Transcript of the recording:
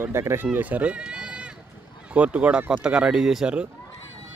Decoration చేశారు. Court కూడా కొత్తగా రెడీ చేశారు.